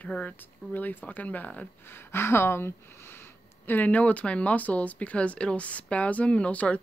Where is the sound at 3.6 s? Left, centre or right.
Left.